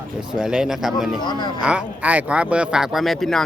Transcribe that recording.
สวยๆเลยนะครับมื้อนี้เอาไอ้ายขอเบอร์ฝากพ่อแม่พี่น้อง